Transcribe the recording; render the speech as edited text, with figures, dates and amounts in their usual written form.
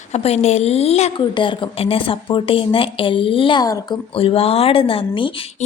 അപ്പോൾ എന്റെ എല്ലാ കൂട്ടുകാർക്കും, എന്നെ സപ്പോർട്ട് ചെയ്യുന്ന എല്ലാവർക്കും ഒരുപാട് നന്ദി.